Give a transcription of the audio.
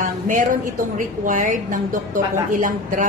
Meron itong required ng doktor kung ilang drop.